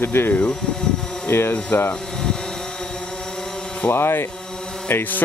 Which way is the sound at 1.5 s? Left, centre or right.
Left.